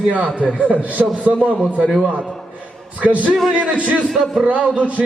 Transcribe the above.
Зняти, щоб самому царювати. Скажи мені, нечиста, правду чи.